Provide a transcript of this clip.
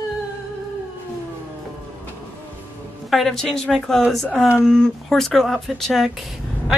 Alright, I've changed my clothes. Horse girl outfit check. I